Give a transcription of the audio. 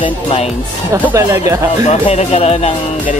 Minds. Talaga. Opo, kaya nagkaroon ng ganito.